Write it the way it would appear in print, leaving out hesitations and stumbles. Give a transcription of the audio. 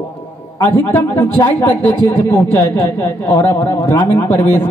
अधिकतम ऊंचाई तक जे छै से पहुंचाए और अब ग्रामीण परिवेश।